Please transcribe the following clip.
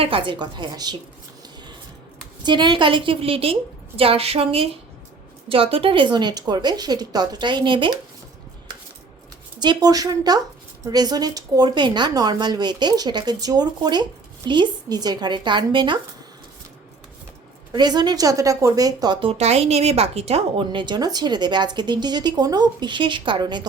কাজের কথায় আসি। General collective reading যার সঙ্গে যতটা রেজোনেট করবে সেটি ততটাই নেবে। যে পোর্শনটা রেজোনেট করবে না নর্মাল ওয়েতে, সেটাকে জোর করে প্লিজ নিজের ঘাড়ে টানবে না। রেজোনেট যতটা করবে ততটাই নেবে, বাকিটা অন্যের জন্য ছেড়ে দেবে। আজকের দিনটি যদি কোনো বিশেষ কারণে।